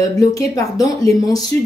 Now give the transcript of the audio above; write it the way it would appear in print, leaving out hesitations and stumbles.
Bloquer, les menus.